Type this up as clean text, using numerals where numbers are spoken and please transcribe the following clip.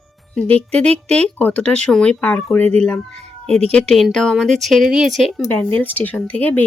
দেখতে দেখতে কতটা সময় পার করে দিলাম। এদিকে ট্রেনটাও আমাদের ছেড়ে দিয়েছে ব্যান্ডেল স্টেশন থেকে।